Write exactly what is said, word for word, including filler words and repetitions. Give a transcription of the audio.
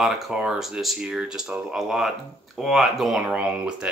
Lot of cars this year, just a, a lot, a lot going wrong with that.